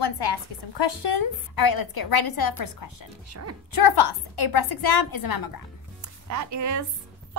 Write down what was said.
Once I ask you some questions. All right, let's get right into the first question. Sure. True or false, a breast exam is a mammogram? That is